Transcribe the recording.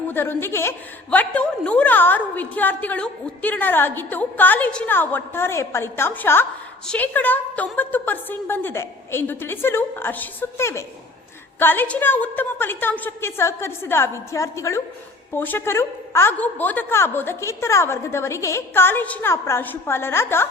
ವುದರೊಂದಿಗೆ ಒಟ್ಟು 106 ವಿದ್ಯಾರ್ಥಿಗಳು ಉತ್ತೀರ್ಣರಾಗಿದ್ದು, ಕಾಲೇಜಿನ ಒಟ್ಟಾರೆ ಫಲಿತಾಂಶ 90% ಬಂದಿದೆ ಎಂದು ತಿಳಿಸಲು ಹರ್ಷಿಸುತ್ತೇವೆ. ಕಾಲೇಜಿನ ಉತ್ತಮ ಫಲಿತಾಂಶಕ್ಕೆ ಸಹಕರಿಸಿದ ವಿದ್ಯಾರ್ಥಿಗಳು, ಪೋಷಕರು ಹಾಗೂ ಬೋಧಕ ಬೋಧಕೇತರ ವರ್ಗದವರಿಗೆ ಕಾಲೇಜಿನ ಪ್ರಾಂಶುಪಾಲರಾದ.